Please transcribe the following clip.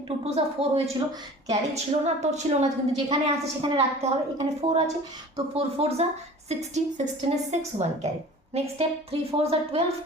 2 2 যা 4 হয়েছিল, ক্যারি ছিল না তো ছিল না, কিন্তু যেখানে আছে সেখানে রাখতে হবে। এখানে 4 আছে, তো 4 4 যা 16, 16-এর 6, 1 carry. Next step, 3 4 যা 12।